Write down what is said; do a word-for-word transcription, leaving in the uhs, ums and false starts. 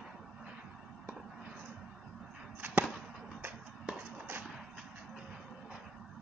(no speech)